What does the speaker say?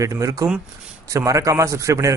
இருக்கும். ஸோ மறக்காமல் சப்ஸ்கிரைப் பண்ணிருங்க.